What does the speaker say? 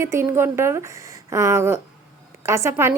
3 ঘন্টার কাঁচা পানি।